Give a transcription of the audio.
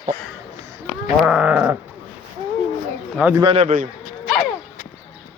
Hadi ben ebeyim.